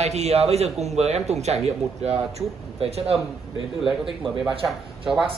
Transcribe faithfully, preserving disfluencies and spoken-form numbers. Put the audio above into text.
Thì uh, bây giờ cùng với em Tùng trải nghiệm một uh, chút về chất âm đến từ Acoustic em bê ba trăm cho bác.